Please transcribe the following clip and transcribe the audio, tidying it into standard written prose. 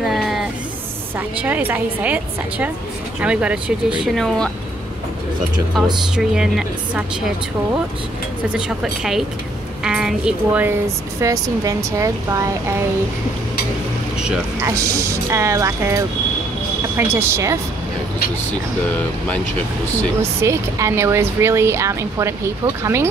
The Sacher, is that how you say it? Sacher. And we've got a traditional Austrian Sacher torte. So it's a chocolate cake, and it was first invented by a chef, like a apprentice chef. Yeah, because the main chef was sick. Was sick, and there was really important people coming.